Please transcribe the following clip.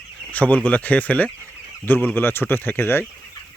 সবলগুলো খেয়ে ফেলে, দুর্বলগুলো ছোট থেকে যায়।